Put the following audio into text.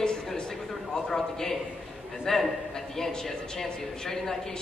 Is going to stick with her all throughout the game. And then, at the end, she has a chance to either trade in that case.